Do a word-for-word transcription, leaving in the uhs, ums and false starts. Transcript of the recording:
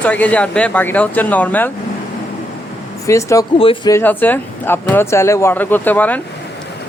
ছয় কেজি আসবে, বাকিটা হচ্ছে নর্মাল। ফ্রিজটাও খুবই ফ্রেশ আছে, আপনারা চাইলে অর্ডার করতে পারেন।